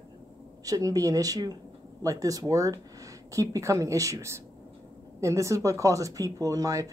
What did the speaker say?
Shouldn't be an issue, like this word, keep becoming issues. And this is what causes people, in my